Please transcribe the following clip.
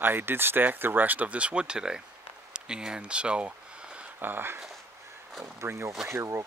I did stack the rest of this wood today. And so I'll bring you over here real